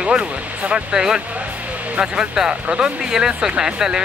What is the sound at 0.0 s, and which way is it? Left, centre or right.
Speech, centre.